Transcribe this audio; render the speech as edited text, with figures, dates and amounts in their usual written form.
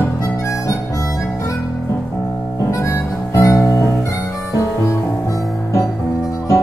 (no speech)